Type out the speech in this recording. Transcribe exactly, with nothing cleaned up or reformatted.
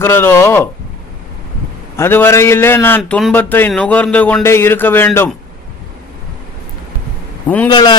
இருக்கிறதோ அதுவரையிலே நான் துன்பத்தை நுகர்ந்து கொண்டே இருக்க வேண்டும். உங்களால்.